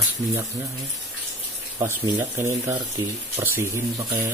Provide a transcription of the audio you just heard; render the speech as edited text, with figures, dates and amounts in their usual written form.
Minyaknya ya. Pas minyak ini ntar dibersihin pakai